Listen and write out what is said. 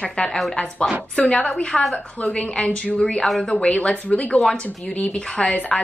Check that out as well. So now that we have clothing and jewelry out of the way, let's really go on to beauty, because as